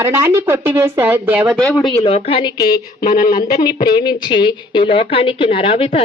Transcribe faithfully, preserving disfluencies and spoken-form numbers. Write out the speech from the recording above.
మరణాన్ని కొట్టివేసే దేవదేవుడు ఈ లోకానికి మనల్ని అందరినీ ప్రేమించి ఈ లోకానికి నరావిత.